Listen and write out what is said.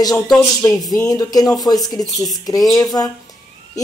Sejam todos bem-vindos. Quem não for inscrito, se inscreva.